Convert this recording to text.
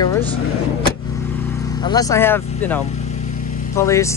Unless I have, you know, police.